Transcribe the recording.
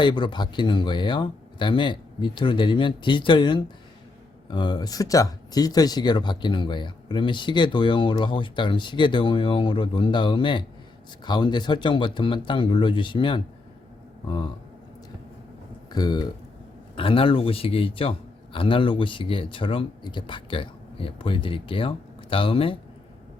타입으로 바뀌는 거예요. 그 다음에 밑으로 내리면 디지털은 숫자 디지털 시계로 바뀌는 거예요. 그러면 시계 도형으로 하고 싶다 그러면 시계 도형으로 놓은 다음에 가운데 설정 버튼만 딱 눌러 주시면 그 아날로그 시계 있죠? 아날로그 시계처럼 이렇게 바뀌어요. 예, 보여드릴게요. 그 다음에